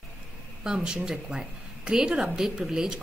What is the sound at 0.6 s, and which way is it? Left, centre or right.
A woman's voice, centre.